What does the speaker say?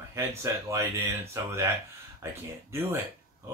headset light in and stuff like that. I can't do it.